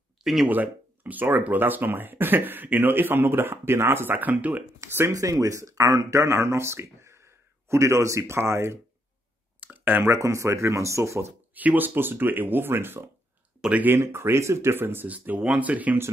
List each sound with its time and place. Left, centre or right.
0.2 s speech: centre
0.5 s speech: right
5.0 s speech: right
8.4 s speech: right
9.6 s a sound: right
10.0 s speech: right
11.5 s speech: right
15.0 s speech: right